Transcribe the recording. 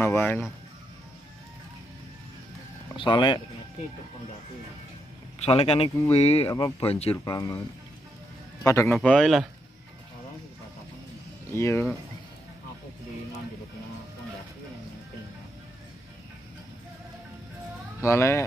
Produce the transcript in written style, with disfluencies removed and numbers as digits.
Wae lah. Soalnya kan gue apa banjir banget. Padakna bae lah. Iya. Aku beli manjur kena pondasi. Soalnya.